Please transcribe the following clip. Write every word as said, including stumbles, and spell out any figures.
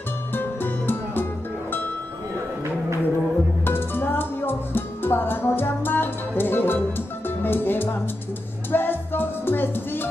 Me muero los labios para no llamarte, me queman tus besos, me siguen.